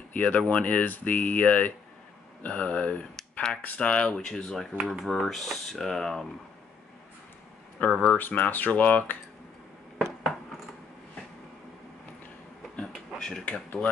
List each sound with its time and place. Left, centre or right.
0.1 s speech: left
5.0 s speech: centre
7.8 s speech: left
12.7 s a sound: centre
13.5 s speech: left